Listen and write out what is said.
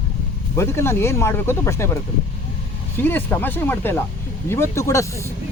ಬದುಕಲ್ಲಿ ನಾನು ಏನು ಮಾಡಬೇಕು ಅಂತ ಪ್ರಶ್ನೆ ಬರುತ್ತೆ. ಸೀರಿಯಸ್, ತಮಾಷೆ ಮಾಡ್ತಾ ಇಲ್ಲ. ಇವತ್ತು ಕೂಡ.